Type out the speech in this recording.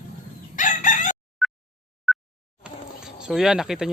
So yan, nakita nyo.